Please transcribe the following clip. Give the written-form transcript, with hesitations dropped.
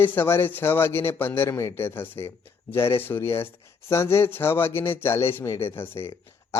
સવારે 6:15 થશે, જ્યારે સૂર્યાસ્ત સાંજે 6:40 થશે.